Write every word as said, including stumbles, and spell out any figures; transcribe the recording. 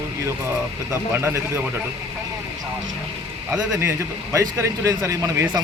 ఇది ఒక పెద్ద బండ నెత్తి మీద పడ్డట్టు. అదే అదే నేను చెప్తా, బహిష్కరించుడు ఏం సార్? ఇది మనం ఏ.